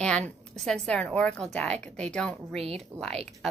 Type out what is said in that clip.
And since they're an oracle deck, they don't read like a